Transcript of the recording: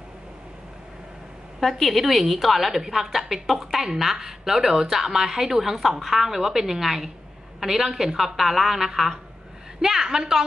พักกรีดให้ดูอย่างนี้ก่อนแล้วเดี๋ยวพี่พักจะไปตกแต่งนะ แล้วเดี๋ยวจะมาให้ดูทั้งสองข้างเลยว่าเป็นยังไง อันนี้ลองเขียนขอบตาล่างนะคะ เนี่ยมันกอง